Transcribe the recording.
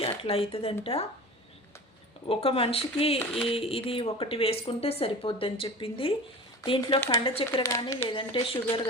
అట్లా అవుతుందంట. ఒక మనిషికి ఇది ఒకటి వేసుకుంటే సరిపోద్దని చెప్పింది. దీంట్లో కండ చక్కెర కానీ లేదంటే షుగర్.